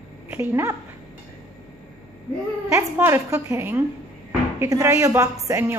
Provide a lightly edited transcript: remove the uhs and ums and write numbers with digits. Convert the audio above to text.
Clean up. That's part of cooking. You can throw your box and your